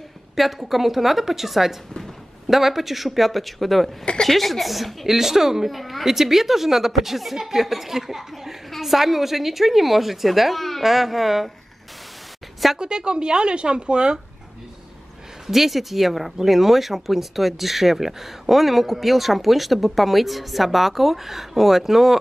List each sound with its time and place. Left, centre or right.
0.4 s speech: centre
12.7 s a woman's voice: right
15.4 s speech: centre